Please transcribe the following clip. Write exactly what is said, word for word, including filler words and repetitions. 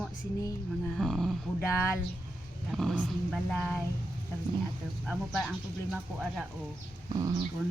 Sini mga Oo. kudal, tapos ning balay, tapos ning ato. Amo pa ang problema ko ara o. Oo. Kung.